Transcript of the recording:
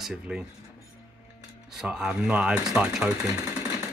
Massively. So I'm not, I'd start choking.